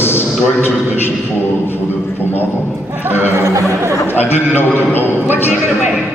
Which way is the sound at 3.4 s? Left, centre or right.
Right.